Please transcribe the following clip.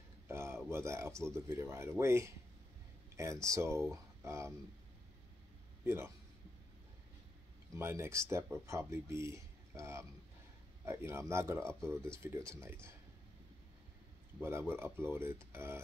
Whether I upload the video right away. And so, you know, my next step will probably be, you know, I'm not going to upload this video tonight, but I will upload it